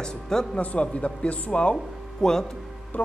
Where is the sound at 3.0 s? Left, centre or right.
Left.